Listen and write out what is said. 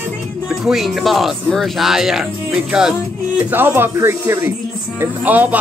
The queen, the boss, Marisha Iyer, because it's all about creativity. It's all about